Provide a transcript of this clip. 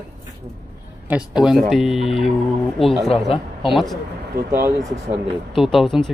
S20 Ultra, huh? How much? 2600. 2600.